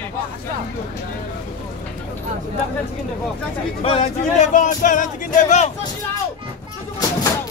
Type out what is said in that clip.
Bay, la ti gin devan, bay, la ti gin devan.